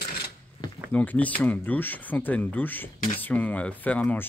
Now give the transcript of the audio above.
Donc mission douche, fontaine douche, mission faire à manger.